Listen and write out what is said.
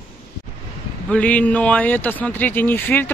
Блин, ну а это, смотрите, не фильтр.